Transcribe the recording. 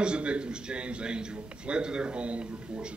Of the victims, James Angel, fled to their home with reports of